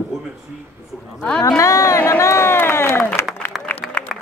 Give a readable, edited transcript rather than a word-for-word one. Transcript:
Remercie de son nom. Amen, amen.